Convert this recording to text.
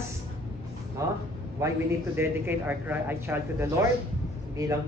No? Why we need to dedicate our child to the Lord? Hindi lang.